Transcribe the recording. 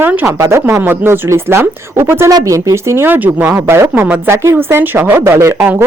সম্পাদক মোহাম্মদ নজরুল ইসলাম, উপজেলা বিএনপির সিনিয়র যুগ্ম আহ্বায়ক মোহাম্মদ জাকির হোসেন সহ দলের অঙ্গ।